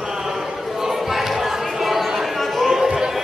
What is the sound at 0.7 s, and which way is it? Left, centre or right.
Basketball bounce, centre.